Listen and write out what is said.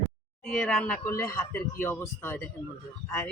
দিয়ে রান্না করলে হাতের কি অবস্থা হয় দেখেন বন্ধুরা। আর।